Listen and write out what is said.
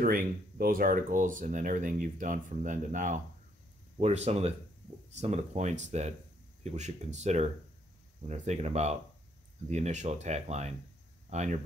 Considering those articles and then everything you've done from then to now, what are some of the points that people should consider when they're thinking about the initial attack line on your